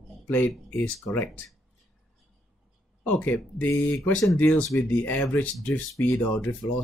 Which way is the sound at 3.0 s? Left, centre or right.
Left.